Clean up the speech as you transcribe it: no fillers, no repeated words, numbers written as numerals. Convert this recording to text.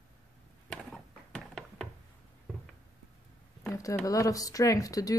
You have to have a lot of strength to do